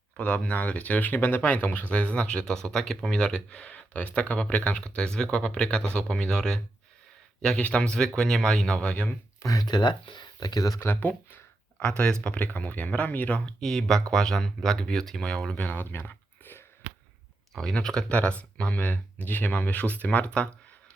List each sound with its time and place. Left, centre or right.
0.2 s speech: centre
9.4 s speech: left
9.6 s speech: left
10.8 s speech: left
11.8 s speech: centre
13.6 s speech: centre
15.5 s a sound: left
17.5 s speech: centre